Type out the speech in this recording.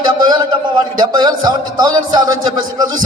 70,000 అంటే వాడికి 70,000 70,000 శాలరీ అని చెప్పేసి ఇట్లా చూసి.